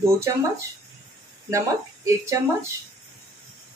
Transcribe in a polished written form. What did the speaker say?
2 चम्मच, नमक 1 चम्मच।